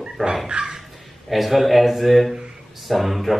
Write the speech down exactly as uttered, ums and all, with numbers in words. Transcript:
Prime, as well as uh, some drug.